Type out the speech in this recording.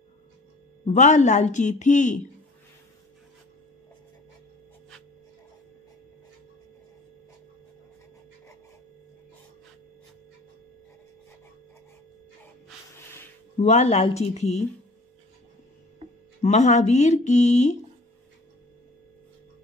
वह लालची थी। वह लालची थी। महावीर की।